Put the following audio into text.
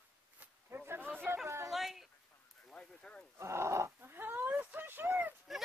Here comes the light. The light returns. Oh, it's too short.